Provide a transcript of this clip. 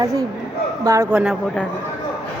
બાળકોના ફોટા છે.